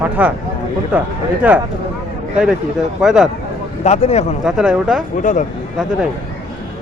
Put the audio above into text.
পাঠা কোনটা? এটা তাই নাকি? এটা কয় দাঁত? দাঁতে নেই এখনো। দাঁতে নাই। ওটা? ওটা দাঁত। দাঁতে নাই।